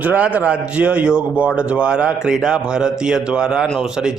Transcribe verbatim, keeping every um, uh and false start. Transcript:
ગુજરાત રાજ્ય યોગ બોર્ડ દ્વારા ક્રીડા ભારતીય દ્વારા નવસારી.